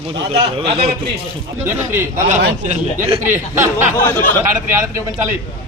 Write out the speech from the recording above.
દાદા 31, 31, દાદા 31, 38, 38, 39.